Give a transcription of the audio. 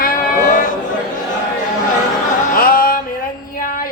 ఓం హిరణ్యాయ.